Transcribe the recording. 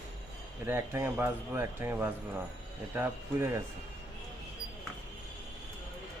এটা এক ঠ্যাঙে বাঁচবো, এক ঠ্যাঙে বাঁচবো না, এটা পুড়ে গেছে।